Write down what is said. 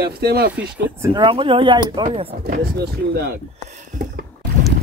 Same have fish too. Something wrong with your eye. Oh yes. Let's go swim, dog.